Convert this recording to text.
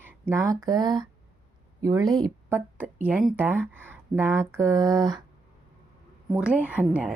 4 7 28, 4 3 12.